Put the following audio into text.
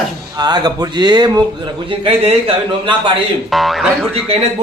હા ગફુરજી, હું રઘુજીને કહી દઈ કે હવે નોમ ના પાડી. ગફુરજી કહીને જ.